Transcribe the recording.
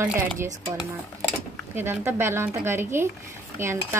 Add చేసుకోవాలి మనం. ఇదంతా బెల్లం అంతా కరిగి ఎంత.